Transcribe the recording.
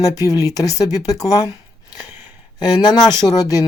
На півлітри собі пекла. На нашу родину.